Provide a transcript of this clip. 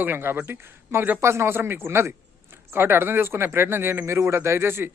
కాబట్టి మాకు చెప్పాల్సిన అవసరం మీకు ఉన్నది. కాబట్టి అర్థం చేసుకునే ప్రయత్నం చేయండి మీరు కూడా దయచేసి.